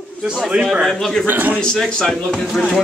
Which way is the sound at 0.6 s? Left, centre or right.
Centre.